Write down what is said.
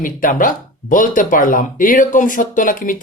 মিথ্যা আমরা বলতে পারলাম। এইরকম সত্য নাকি মিথ্যা।